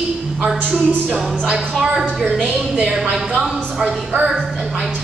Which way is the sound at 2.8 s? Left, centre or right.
Centre.